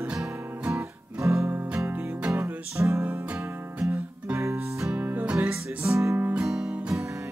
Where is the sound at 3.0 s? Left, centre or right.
Right.